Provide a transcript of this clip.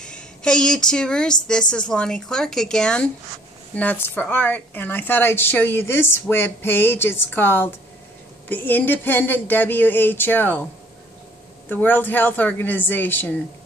Hey YouTubers, this is Lonnie Clark again, Nuts for Art, and I thought I'd show you this web page. It's called The Independent WHO, the World Health Organization.